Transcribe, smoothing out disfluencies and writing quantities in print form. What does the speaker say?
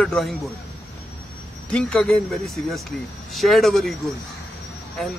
Drawing board. Think again very seriously, shed our egos and